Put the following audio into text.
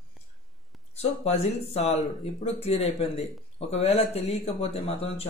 So puzzle solve, ఇప్పుడు clear అయిపోయింది. ఒకవేళ తెలియకపోతే మాత్రం.